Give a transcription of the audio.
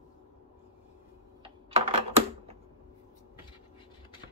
(no speech)